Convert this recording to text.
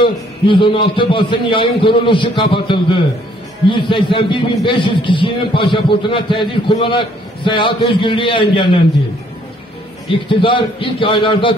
116 basın yayın kuruluşu kapatıldı. 181.500 kişinin pasaportuna tedbir kullanarak seyahat özgürlüğü engellendi. İktidar ilk aylarda